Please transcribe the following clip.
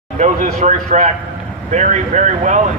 Knows this racetrack very, very well. And